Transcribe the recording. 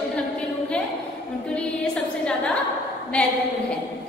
धर्म के लोग हैं उनके लिए ये सबसे ज्यादा महत्वपूर्ण है।